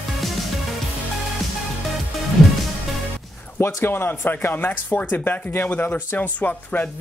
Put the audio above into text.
What's going on, Freckon? Max Forte back again with another SIM swap thread.